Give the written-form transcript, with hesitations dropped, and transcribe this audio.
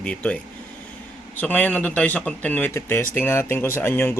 Dito eh. So ngayon nandun tayo sa continuity test. Tingnan natin kung saan yung